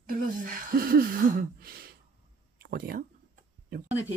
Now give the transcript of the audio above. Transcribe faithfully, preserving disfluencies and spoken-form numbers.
눌러주세요. 어디야?